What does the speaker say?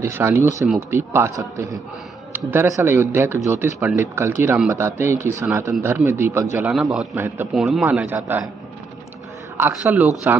परेशानियों से मुक्ति पा सकते हैं। दरअसल अयोध्या के ज्योतिष पंडित कल्किराम बताते हैं कि सनातन धर्म में दीपक जलाना बहुत महत्वपूर्ण माना जाता है। अक्सर लोग शाम